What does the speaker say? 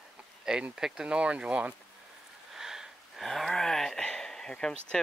Aiden picked an orange one. All right, here comes Tiffany.